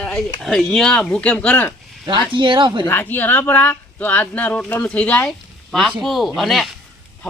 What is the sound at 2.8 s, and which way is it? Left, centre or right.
Speech, left.